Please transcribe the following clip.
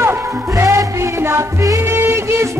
Πρέπει να φύγεις.